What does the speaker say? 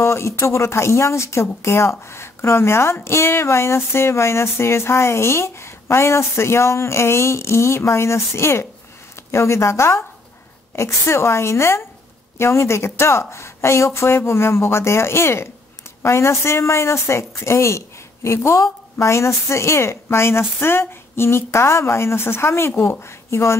이쪽으로 다 이항시켜 볼게요. 그러면 1 마이너스 1 마이너스 1 4a 마이너스 0a 2 마이너스 1 여기다가 x, y는 0이 되겠죠? 자, 이거 구해보면 뭐가 돼요? 1 마이너스 1 마이너스 a 그리고 마이너스 1 마이너스 2니까 마이너스 3이고 이거는.